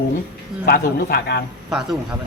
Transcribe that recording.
ง ฝาสูงหรือฝากลาง ฝาสูงครับ